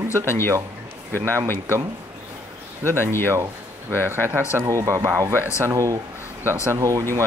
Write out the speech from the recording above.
Rất là nhiều, Việt Nam mình cấm rất là nhiều về khai thác san hô và bảo vệ san hô, rặng san hô. Nhưng mà